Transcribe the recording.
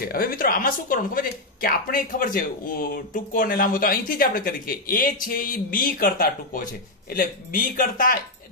હવે મિત્રો, આમાં શું કરવાનું ખબર છે કે આપણે ખબર છે ટૂંકો અને લાંબો, તો અહીંથી જ આપણે કરી કે એ છે એ બી કરતા ટૂંકો છે, એટલે બી કરતા.